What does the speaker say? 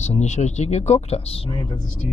Du nicht richtig geguckt hast. Nee, dass ich die.